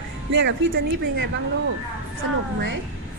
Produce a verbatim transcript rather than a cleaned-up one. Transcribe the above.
เรียนกับพี่เจนนี่เป็นยังไงบ้างลูก สนุกไหม